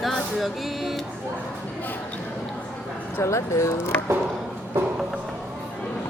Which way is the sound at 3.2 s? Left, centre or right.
Left.